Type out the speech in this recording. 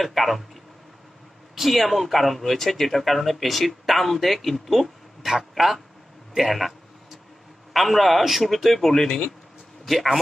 কারণ কি? কি এমন কারণ রয়েছে যেটার কারণে পেশি টান দেয় কিন্তু ধাক্কা দেয় না? আমরা শুরুতেই বলিনি যে।